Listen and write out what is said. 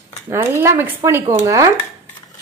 நல்லா மிக்ஸ் பண்ணிக்கோங்க.